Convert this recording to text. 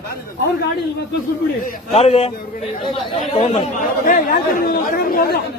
ಅವ್ರ ಗಾಡಿ ಕಳ್ಸ್ಬಿಟ್ಬಿಡಿ. ಕಾರಿದೆ, ತಗೊಂಡ್ ಬನ್ನಿ. ಏ, ಯಾಕೆ ನೀವು?